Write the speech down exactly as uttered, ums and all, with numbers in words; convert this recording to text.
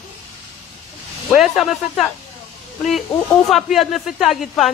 Where you say me fi tag? Please, who, who for paid me fi tag it pan?